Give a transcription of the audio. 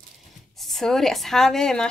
Sorry asxaabe.